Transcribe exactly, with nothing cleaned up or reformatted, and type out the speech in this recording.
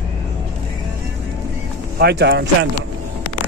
Hightown centro.